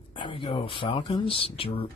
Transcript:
There we go. Falcons.